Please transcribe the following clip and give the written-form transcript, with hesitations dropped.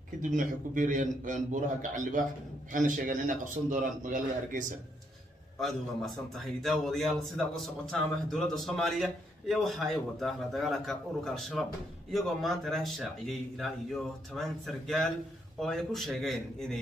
Kadibna waxay ku biirayeen buuraha Gacan Libaax, waxayna sheegeen inay qabsan doonaan magaalada Hargeysa. Aada uga mahadsan tahay daawadayaal. Sidaa uga socotaama dowladda Soomaaliya ayaa waxa ay wadaa la dagaalanka ururka Al-Shabaab, iyagoo maantana shaaciyey ilaa iyo 10 sargaal oo ay ku sheegeen inay.